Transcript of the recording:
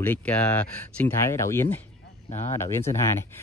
Lịch sinh thái đảo Yến này. Đó, đảo Yến Sơn Hà này.